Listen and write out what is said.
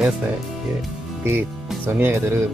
Esa, ye, di Sonia ga rü.